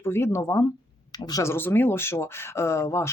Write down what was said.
Відповідно, вам вже зрозуміло, що ваш